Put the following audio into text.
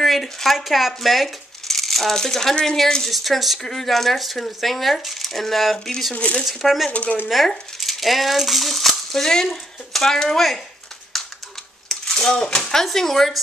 High cap mag. If it's 100 in here, you just turn the screw down there, turn the thing there, and BBs from this compartment will go in there, and you just put it in, fire away. Well, how this thing works.